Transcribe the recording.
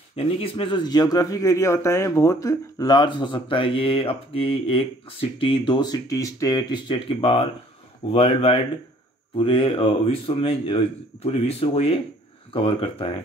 यानी कि इसमें जो जियोग्राफिक एरिया होता है बहुत लार्ज हो सकता है। ये आपकी एक सिटी, दो city, state, state के बाहर, वर्ल्ड वाइड, पूरे विश्व में, पूरे विश्व को ये कवर करता है।